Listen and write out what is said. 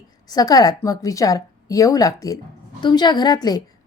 सकारात्मक विचार येऊ लागतील. तुमच्या घरातले.